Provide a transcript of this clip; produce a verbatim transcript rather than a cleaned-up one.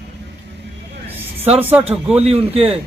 सड़सठ गोली उनके।